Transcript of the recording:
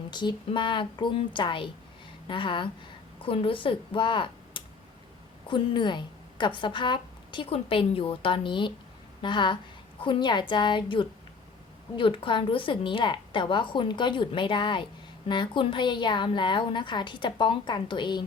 คิดมากกลุ้มใจ นะคะ คุณรู้สึกว่า คุณเหนื่อยกับสภาพที่คุณเป็นอยู่ตอนนี้นะคะ คุณอยากจะหยุดความรู้สึกนี้แหละ แต่ว่าคุณก็หยุดไม่ได้นะ คุณพยายามแล้วนะคะ ที่จะป้องกันตัวเอง